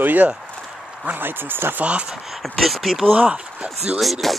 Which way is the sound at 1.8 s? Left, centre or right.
Right.